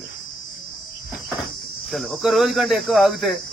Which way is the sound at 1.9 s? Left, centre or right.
Centre.